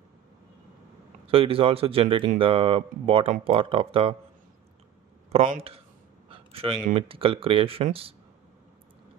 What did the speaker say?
So it is also generating the bottom part of the prompt, showing mythical creations.